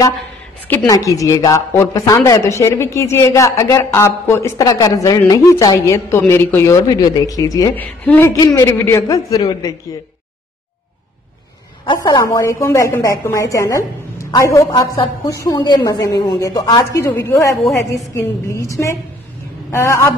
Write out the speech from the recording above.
Skip ना कीजिएगा और पसंद आए तो शेयर भी कीजिएगा। अगर आपको इस तरह का रिजल्ट नहीं चाहिए तो मेरी कोई और वीडियो देख लीजिए, लेकिन मेरी वीडियो को जरूर देखिए। अस्सलाम वालेकुम, welcome back to my channel. I hope आप सब खुश होंगे, मजे में होंगे। तो आज की जो वीडियो है वो है जी स्किन ब्लीच में। आप।